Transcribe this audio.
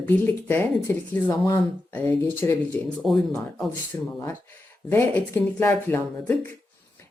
Birlikte nitelikli zaman geçirebileceğiniz oyunlar, alıştırmalar ve etkinlikler planladık.